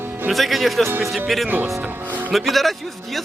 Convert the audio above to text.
Ну це, конечно, в смысле переносном. Но пидорасию с детства.